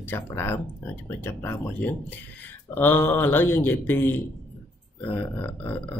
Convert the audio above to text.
ចាប់ផ្ដើមចំណុចចាប់ផ្ដើមរបស់យើងឥឡូវយើងនិយាយពី